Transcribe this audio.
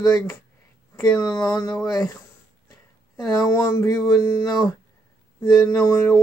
I can along the way. And I want people to know that no matter